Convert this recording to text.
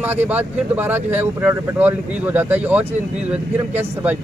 माह के बाद फिर दोबारा जो है वो पेट्रोल इंक्रीज़ हो जाता है, ये और चीज़ इंक्रीज़ हो जाती है, फिर हम कैसे सर्वाइव?